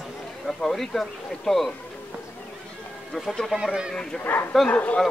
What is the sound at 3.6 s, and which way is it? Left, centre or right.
Speech, centre.